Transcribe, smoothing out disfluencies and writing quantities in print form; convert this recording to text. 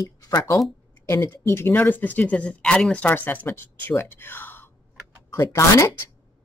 Freckle. And if you can notice, the student says it's adding the STAR assessment to it. Click on it.